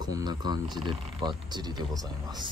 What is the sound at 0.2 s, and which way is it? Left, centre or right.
Speech, centre.